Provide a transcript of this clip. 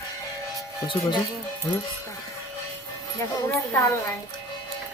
বসো বসো। দেখো। তাল নাই।